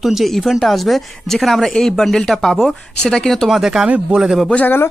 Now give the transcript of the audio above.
নতুন যে ইভেন্টটা আসবে যেখানে আমরা এই বান্ডেলটা পাবো সেটা কিন্তু তোমাদেরকে আমি বলে দেবো, বোঝা গেল?